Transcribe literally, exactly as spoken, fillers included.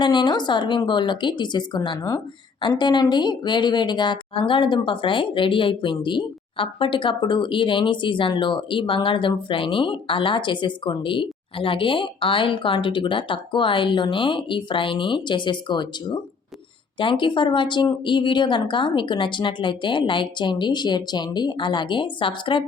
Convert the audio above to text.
నేను సర్వింగ్ బౌల్లోకి తీసేసుకున్నాను. అంతేనండి, వేడివేడిగా బంగాళదుంప ఫ్రై రెడీ అయిపోయింది. అప్పటికప్పుడు ఈ రైనీ సీజన్లో ఈ బంగాళదుంప ఫ్రైని అలా చేసేసుకోండి. అలాగే ఆయిల్ క్వాంటిటీ కూడా తక్కువ ఆయిల్లోనే ఈ ఫ్రైని చేసేసుకోవచ్చు. Thank you for watching. ఈ వీడియో కనుక మీకు నచ్చినట్లయితే లైక్ చేయండి, షేర్ చేయండి, అలాగే సబ్స్క్రైబ్.